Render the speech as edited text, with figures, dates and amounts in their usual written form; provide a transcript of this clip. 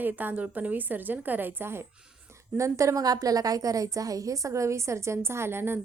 हे तांदूळ पण विसर्जन करायचं आहे. नंतर मग आपल्याला काय करायचं आहे, हे सगळं विसर्जन झाल्यानंतर.